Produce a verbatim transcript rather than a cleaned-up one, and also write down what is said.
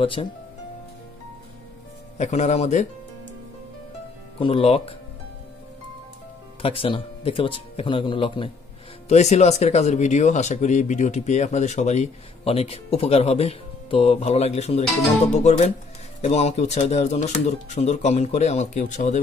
পাচ্ছেন এখন আর আমাদের কোনো লক থাকছে না, দেখতে পাচ্ছেন এখন আর কোনো লক নাই। তো এই ছিল আজকের কাজের ভিডিও। আশা করি ভিডিওটি পেয়ে আপনাদের সবারই অনেক উপকার হবে। তো ভালো লাগলে সুন্দর একটি মন্তব্য করবেন এবং আমাকে উৎসাহ দেওয়ার জন্য সুন্দর সুন্দর কমেন্ট করে আমাকে উৎসাহ দেবেন।